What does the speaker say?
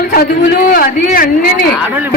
చదువులు అది అన్నీ.